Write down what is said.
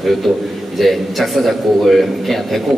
그리고 또 이제 작사 작곡을 함께한 백호.